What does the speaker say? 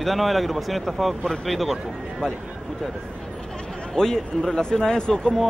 De la agrupación Estafados por el Crédito Corfo. Vale, muchas gracias. Oye, en relación a eso, ¿cómo